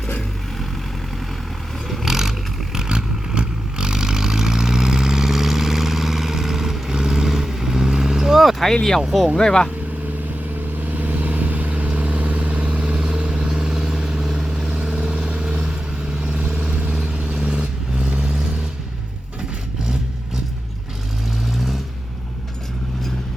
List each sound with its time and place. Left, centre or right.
1.9 s vehicle: centre
2.7 s vehicle: centre
8.7 s speech: centre
9.4 s speech: centre
10.8 s vehicle: right; by 18.3 s centre